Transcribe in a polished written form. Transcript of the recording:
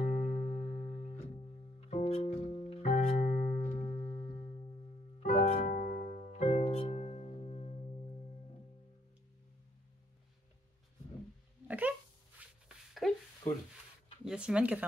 Ok. Cool. Cool. Il y a Simone qui a fait